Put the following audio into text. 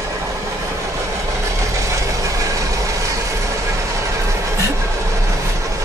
(no speech)